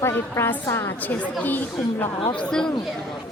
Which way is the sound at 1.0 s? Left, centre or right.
Left.